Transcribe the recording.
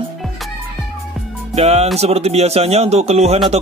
Dan seperti biasanya untuk keluhan atau